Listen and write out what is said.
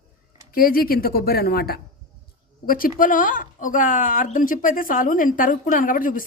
కేజీకి ఇంత కొబ్బరి అనమాట. ఒక చిప్పలో ఒక అర్ధం చిప్ప అయితే చాలు. నేను తరుగుకున్నాను కాబట్టి చూపిస్తాను.